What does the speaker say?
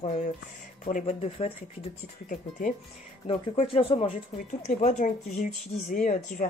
pour les boîtes de feutres et puis deux petits trucs à côté. Donc quoi qu'il en soit, bon, j'ai trouvé toutes les boîtes, j'ai utilisé divers.